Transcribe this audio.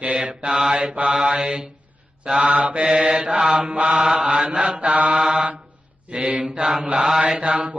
จ็บตายไป Sabbe dhammā anattā. สิ่งทั้งหลายทั้งป